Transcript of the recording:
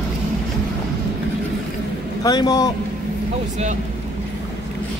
타이머 하고 있어요.